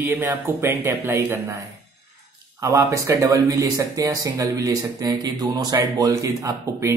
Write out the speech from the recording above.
में आपको paint apply करना है। अब आप इसका डबल भी ले सकते हैं या सिंगल भी ले सकते हैं कि दोनों साइड बॉल के आपको पेंट।